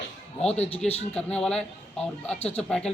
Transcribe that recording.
बहुत एजुकेशन करने वाला है और अच्छे अच्छे फैकल्टी।